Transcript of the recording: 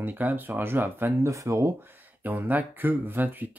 On est quand même sur un jeu à 29 € et on n'a que 28